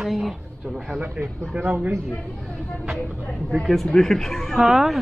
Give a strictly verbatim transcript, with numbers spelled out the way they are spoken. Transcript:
नहीं है। चलो हेलो, एक तो तेरा हो गया ये। देख कैसे देख रही है। हाँ।